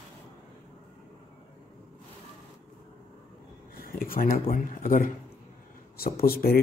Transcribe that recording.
एक final point, अगर suppose.